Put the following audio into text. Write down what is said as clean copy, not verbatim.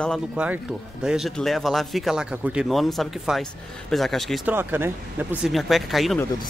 Lá no quarto, daí a gente leva lá, fica lá com a cortinona, não sabe o que faz. Apesar que acho que eles trocam, né? Não é possível, minha cueca caindo, meu Deus do